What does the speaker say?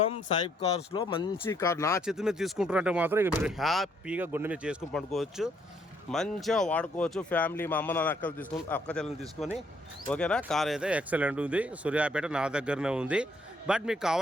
సాయిబ్ కార్స్లో మంచి కార్ నా చేతి మీద తీసుకుంటారంటే మాత్రం ఇక మీరు హ్యాపీగా గుండె మీద చేసుకుని పండుకోవచ్చు, మంచిగా వాడుకోవచ్చు. ఫ్యామిలీ, మా అమ్మ నాన్న అక్కలు తీసుకొని, అక్క చెల్లెలు తీసుకొని, ఓకేనా? కార్ అయితే ఎక్సలెంట్ ఉంది. సూర్యాపేట నా దగ్గరనే ఉంది. బట్ మీకు కావాలి.